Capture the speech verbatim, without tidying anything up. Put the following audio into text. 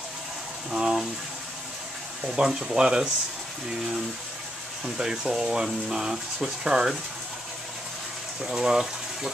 Um, whole bunch of lettuce and some basil and uh, Swiss chard. So uh,